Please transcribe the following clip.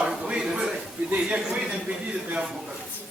Ви як вийдемо, підійдете, я вам покажу.